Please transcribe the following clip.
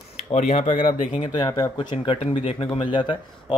और यहाँ पे अगर आप देखेंगे तो यहाँ पे आपको चिन कर्टन भी देखने को मिल जाता है।